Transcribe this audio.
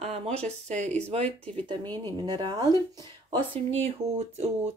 Može se izdvojiti vitamini i minerali. Osim njih u